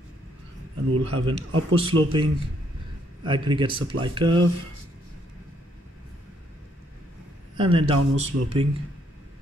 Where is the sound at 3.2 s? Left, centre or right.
Centre.